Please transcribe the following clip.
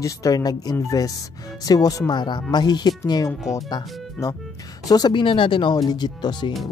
Nag-invest si Wasmara, mahihit niya yung quota, no? So sabihin na natin, oh, legit to si